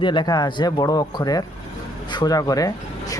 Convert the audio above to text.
দিয়ে লেখা আছে বড় অক্ষরের সোজা করে।